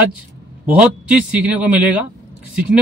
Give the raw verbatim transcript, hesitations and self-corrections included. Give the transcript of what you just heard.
आज बहुत चीज़ सीखने को मिलेगा, सीखने।